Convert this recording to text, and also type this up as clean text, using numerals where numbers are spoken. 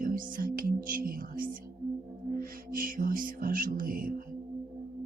Щось закінчилося, щось важливе.